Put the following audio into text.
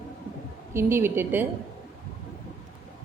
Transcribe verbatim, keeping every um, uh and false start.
கிண்டி விட்டுட்டு.